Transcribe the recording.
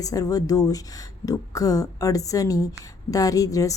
सर्व दोष, दुःख, अडचणी, दारिद्र्य.